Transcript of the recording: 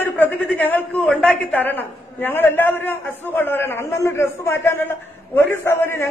ഒരു പ്രതിവിധി ഞങ്ങൾക്ക് ഉണ്ടാക്കി തരണം. ഞങ്ങളെല്ലാവരും അസുഖമുള്ളവരാണ്. അന്നന്ന് ഡ്രസ്സ് മാറ്റാനുള്ള ഒരു സൗകര്യം.